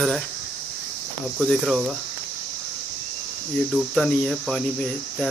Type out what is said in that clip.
है, आपको दिख रहा होगा, ये डूबता नहीं है, पानी में।